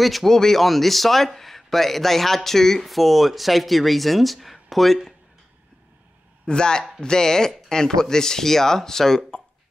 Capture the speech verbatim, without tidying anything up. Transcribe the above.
Switch will be on this side, but they had to, for safety reasons, put that there and put this here so.